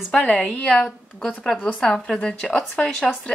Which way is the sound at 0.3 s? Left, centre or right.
Left.